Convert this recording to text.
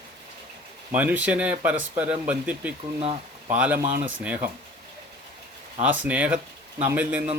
മനുഷ്യനെ പരസ്പരം ബന്ധിപ്പിക്കുന്ന പാലമാണ് സ്നേഹം. ആ സ്നേഹം നമ്മിൽ നിന്ന്.